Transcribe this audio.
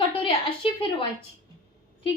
कटोरी अशी फिरवायची. ठीक.